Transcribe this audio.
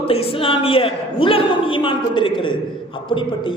இஸ்லாமிய உலகமும் ஈமான் கொண்டிருக்கிறது. அப்படிப்பட்ட